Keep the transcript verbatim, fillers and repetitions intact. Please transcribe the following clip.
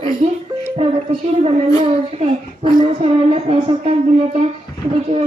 अधिक प्रगतशील बनवणे आवश्यक आहे. पुन्हा सर्वांना प्रजासत्ताक दिनाच्या शुभेच्छा.